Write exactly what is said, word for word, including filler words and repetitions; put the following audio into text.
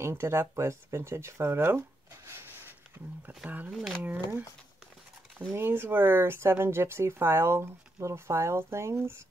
Inked it up with Vintage Photo. And put that in there. And these were Seven Gypsy file, little file things.